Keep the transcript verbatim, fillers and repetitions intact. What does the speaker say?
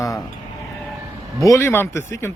বলি মানতেছি, কিন্তু।